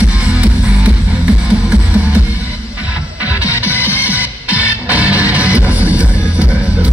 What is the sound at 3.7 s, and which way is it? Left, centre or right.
Music, left.